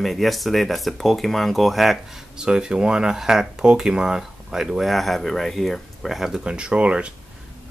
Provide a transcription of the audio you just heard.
Made yesterday. That's the Pokemon Go hack. So if you want to hack Pokemon, like the way I have it right here, where I have the controllers.